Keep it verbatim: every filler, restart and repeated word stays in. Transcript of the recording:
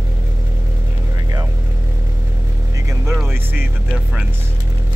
There we go. You can literally see the difference.